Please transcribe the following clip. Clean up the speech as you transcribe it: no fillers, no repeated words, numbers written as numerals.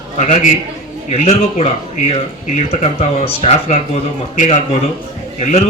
ಹಾಗಾಗಿ ಎಲ್ಲರಿಗೂ ಕೂಡ ಇಲ್ಲಿರ್ತಕ್ಕಂಥ ಸ್ಟಾಫ್ಗಾಗ್ಬೋದು, ಮಕ್ಕಳಿಗಾಗ್ಬೋದು, ಎಲ್ಲರಿಗೂ.